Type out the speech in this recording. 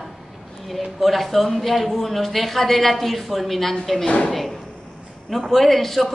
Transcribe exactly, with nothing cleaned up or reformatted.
Y el corazón de algunos deja de latir fulminantemente. No pueden soportar.